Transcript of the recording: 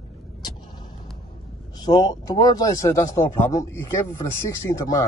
So the words I said, that's no problem. He gave it for the 16th of March.